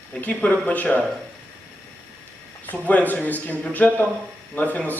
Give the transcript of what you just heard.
Який передбачає субвенцію міським бюджетом на фінансування.